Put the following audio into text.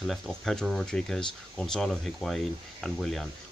The left of Pedro Rodriguez, Gonzalo Higuain and Willian.